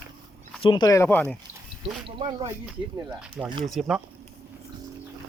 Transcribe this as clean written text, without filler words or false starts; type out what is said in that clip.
สูงเท่าไหร่แล้วพ่อนี่ สูงประมาณ120นี่แหละ 120เนาะ